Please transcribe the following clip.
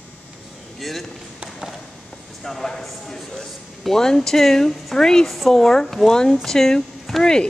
You get it? It's kind of like a skip. 1, 2, 3, 4, 1, 2, 3.